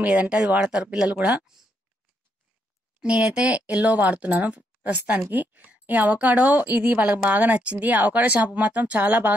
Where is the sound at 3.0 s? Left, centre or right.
Centre.